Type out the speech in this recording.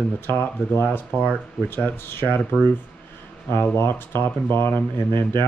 In the top, the glass part, which that's shatterproof, locks top and bottom, and then down.